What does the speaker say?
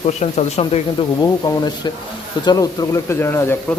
Question suggestion থেকে কিন্তু হুবহু কমন এসছে। তো চলো উত্তরগুলো একটু জেনে নেওয়া যাক। প্রথম।